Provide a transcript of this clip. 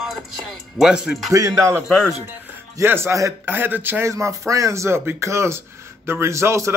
Wesley, billion-dollar version. Yes, I had to change my friends up because the results that